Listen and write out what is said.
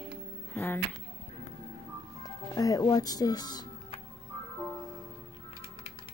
And alright, watch this.